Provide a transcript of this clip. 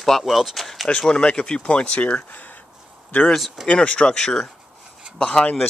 Spot welds. I just want to make a few points here. There is infrastructure behind this.